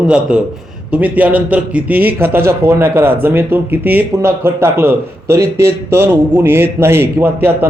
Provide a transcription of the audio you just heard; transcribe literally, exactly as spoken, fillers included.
जातं. तुम्ही त्यानंतर कितीही खताच्या फवारण्या करा, जमिनीतून कितीही पुन्हा खत टाकलं तरी ते तण उगून येत नाही किंवा त्या.